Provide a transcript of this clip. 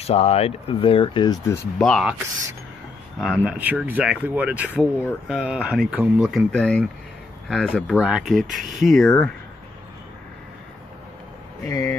Side, there is this box. I'm not sure exactly what it's for. Honeycomb looking thing. Has a bracket here. And